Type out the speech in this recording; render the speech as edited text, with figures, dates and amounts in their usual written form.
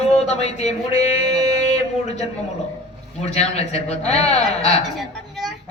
విరోధమైతే మూడే మూడు జన్మములో. మూడు జన్మలకు సరిపోతుంది. ఆ.